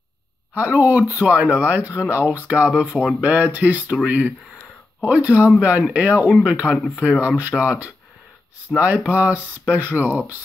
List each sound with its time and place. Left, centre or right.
0.6 s speech: right
2.7 s speech: centre
3.2 s speech: right
6.7 s speech: left
7.0 s speech: centre